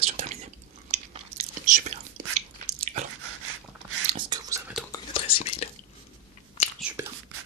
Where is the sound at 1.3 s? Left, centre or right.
Right.